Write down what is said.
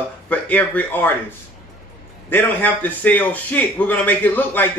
For every artist. They don't have to sell shit. We're going to make it look like